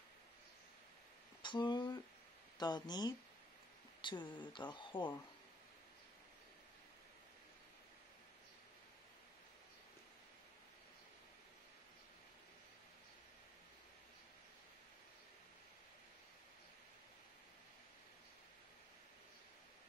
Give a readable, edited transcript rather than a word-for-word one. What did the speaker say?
Pull the nib to the hole.